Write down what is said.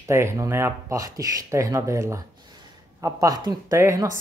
Externo, né? A parte externa dela. A parte interna.